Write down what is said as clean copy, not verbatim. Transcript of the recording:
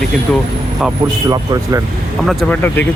কিন্তু পরিচিতি লাভ করেছিলেন। আমরা যেমনটা দেখেছি।